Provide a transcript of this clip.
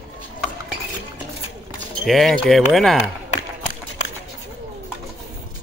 Bien, qué buena.